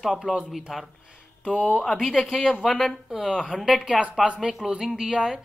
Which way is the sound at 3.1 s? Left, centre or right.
Centre.